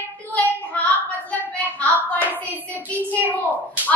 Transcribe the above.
2.5, मतलब मैं half point से इससे पीछे हूँ।